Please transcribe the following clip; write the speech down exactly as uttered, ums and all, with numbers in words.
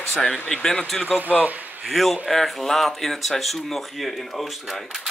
Zijn. Ik ben natuurlijk ook wel heel erg laat in het seizoen nog hier in Oostenrijk.